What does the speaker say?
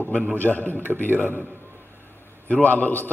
منه جهدا كبيرا. يروح على.